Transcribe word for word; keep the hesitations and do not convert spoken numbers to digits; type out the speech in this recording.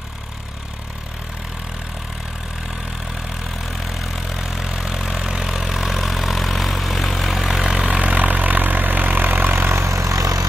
(no speech)